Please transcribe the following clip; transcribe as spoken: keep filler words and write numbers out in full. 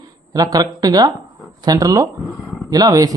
ఇలా కరెక్ట్గా సెంటర్లో ఇలా వేసి.